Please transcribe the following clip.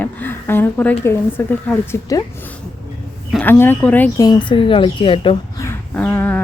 അങ്ങനെ കുറേ ഗെയിംസൊക്കെ കളിച്ചിട്ട്, അങ്ങനെ കുറേ ഗെയിംസൊക്കെ കളിച്ചു കേട്ടോ.